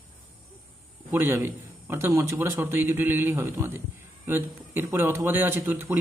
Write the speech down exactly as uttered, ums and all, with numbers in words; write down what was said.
পড়ে যাবে, অর্থাৎ মরচে পড়া শর্ত, এই দুটো লিখলেই হবে তোমাদের। এবার এরপরে অথবাতে আছে তড়িৎ।